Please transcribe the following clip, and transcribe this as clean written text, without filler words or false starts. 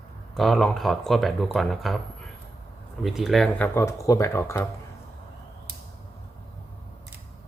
ก็ลองถอดขั้วแบตดูก่อนนะครับ วิธีแรกนะครับก็ขั้วแบตออกครับ